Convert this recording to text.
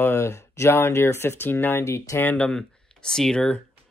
John Deere 1590 tandem seeder.